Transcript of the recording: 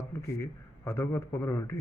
ఆత్మకి అధోగతి పొందడం ఏమిటి?